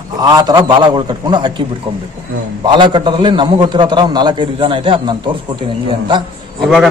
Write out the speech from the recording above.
ಆ ತರ ಬಾಲಗಳು ಕಟ್ಕೊಂಡು ಅಕ್ಕಿ ಬಿಟ್ಕೊಬೇಕು. ಬಾಲ ಕಟ್ಟೋದ್ರಲ್ಲಿ ನಮ್ಗೆ ಗೊತ್ತಿರೋ ತರ ಒಂದ್ ನಾಲ್ಕೈದು ವಿಧಾನ ಇದೆ, ಅದ್ ನಾನು ತೋರಿಸ್ಕೊಡ್ತೀನಿ ಹೆಂಗೆ ಅಂತ. ಇವಾಗ.